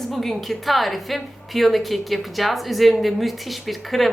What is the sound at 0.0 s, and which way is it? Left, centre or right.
A woman's voice, centre.